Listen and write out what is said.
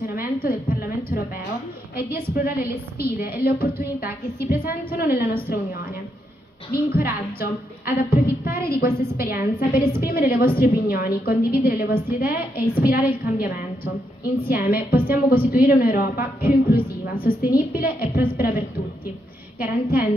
Del Parlamento europeo e di esplorare le sfide e le opportunità che si presentano nella nostra Unione. Vi incoraggio ad approfittare di questa esperienza per esprimere le vostre opinioni, condividere le vostre idee e ispirare il cambiamento. Insieme possiamo costituire un'Europa più inclusiva, sostenibile e prospera per tutti, garantendo